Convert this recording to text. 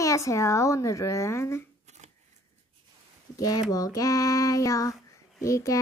안녕하세요. 오늘은 이게 뭐게요? 이게.